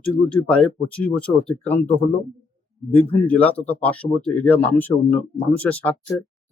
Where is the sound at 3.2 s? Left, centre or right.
Centre.